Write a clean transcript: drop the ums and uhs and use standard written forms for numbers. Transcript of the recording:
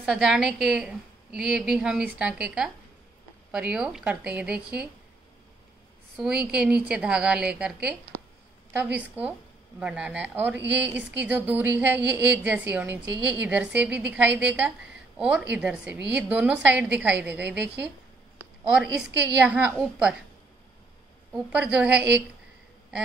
सजाने के लिए भी हम इस टाँके का प्रयोग करते हैं। देखिए, सुई के नीचे धागा लेकर के तब इसको बनाना है। और ये इसकी जो दूरी है ये एक जैसी होनी चाहिए। ये इधर से भी दिखाई देगा और इधर से भी, ये दोनों साइड दिखाई देगा। ये देखिए, और इसके यहाँ ऊपर जो है एक